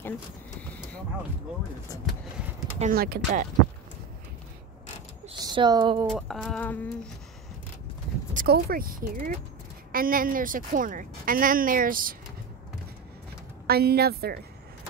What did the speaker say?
And look at that. So, let's go over here. And then there's a corner. And then there's another.